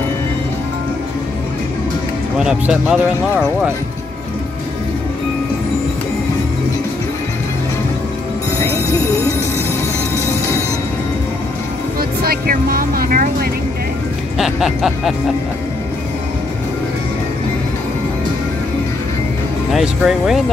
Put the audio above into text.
You want to upset mother-in-law or what? Maybe. Looks like your mom on our wedding day. Nice great win.